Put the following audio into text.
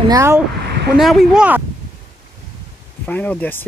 Now we walk. Final destination.